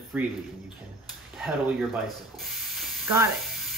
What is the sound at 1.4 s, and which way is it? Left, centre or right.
Speech, centre.